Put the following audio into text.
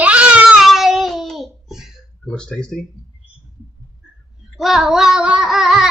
It looks tasty. Whoa, whoa, whoa.